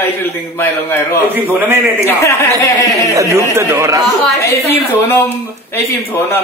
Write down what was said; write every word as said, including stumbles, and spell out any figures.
Ai feel ding mai lo ngai ro. Ai phim thona me me tinga. Dum ta dora. Ai phim thona ai phim thona.